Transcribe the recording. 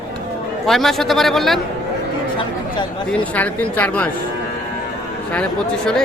কয় মাস হতে পারে বললেন? 3, 3.5, 4 মাস। 25.5 হলে।